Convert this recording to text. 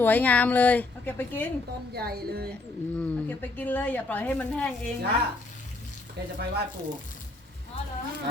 วยงามเลย เอาเก็บไปกิน ต้นใหญ่เลย อืม เอาเก็บไปกินเลย อย่าปล่อยให้มันแห้งเองนะ ย่าแกจะไปไหว้ปู่